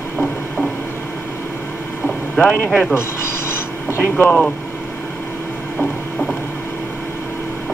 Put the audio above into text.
第二兵装進行。